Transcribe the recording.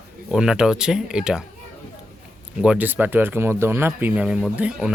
ওড়নাটা হচ্ছে এটা গর্জিয়াস প্যাচওয়ার্কের মধ্যে ওড়না, প্রিমিয়ামের মধ্যে ওড়না।